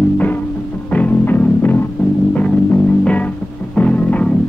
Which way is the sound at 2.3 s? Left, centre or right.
Left.